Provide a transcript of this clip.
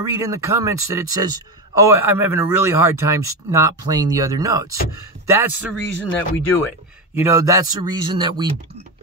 Read in the comments that it says, oh, I'm having a really hard time not playing the other notes. That's the reason that we do it. You know, that's the reason that we